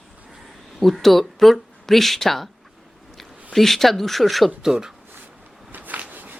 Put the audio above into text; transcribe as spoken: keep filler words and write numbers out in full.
উত্তর পৃষ্ঠা পৃষ্ঠা দুশো সত্তর।